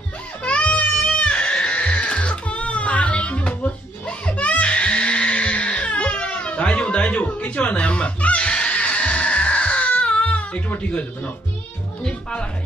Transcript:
দাঁড়িয়ে যাবো, কিছু হয় না আম্মা, একটু পর ঠিক হয়ে যাবে। না। পা লাগাই।